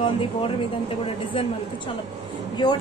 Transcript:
ఉంది. బోర్డర్ మీద అంతా కూడా డిజైన్ మనకు చాలా బ్యూటిఫుల్.